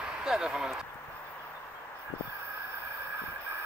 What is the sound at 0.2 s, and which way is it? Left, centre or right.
Speech, centre.